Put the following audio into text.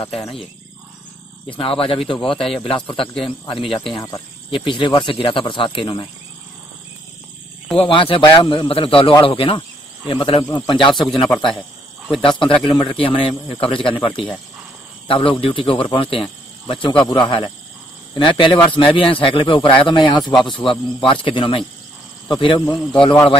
आता है ना ये, इसमें आवाजाही तो बहुत है, ये बिलासपुर तक के आदमी जाते हैं यहाँ पर। ये पिछले वर्ष गिरा था बरसात के दिनों में, वो वहाँ से बाया मतलब दौलवाड़ होके ना, ये मतलब पंजाब से गुजरना पड़ता है, कोई 10-15 किलोमीटर की हमने कवरेज करनी पड़ती है, तब लोग ड्यूटी के ऊपर पहुँचते हैं। बच्चों का बुरा हाल है। मैं पहले वर्ष मैं भी यहाँ साइकिल पे ऊपर आया तो मैं यहाँ से वापस हुआ बारिश के दिनों में ही, तो फिर दौलवाड़।